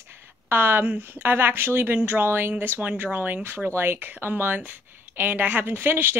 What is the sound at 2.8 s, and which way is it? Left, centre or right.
A woman's voice, right.